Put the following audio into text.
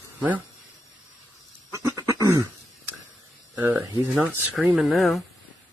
Well, he's not screaming now.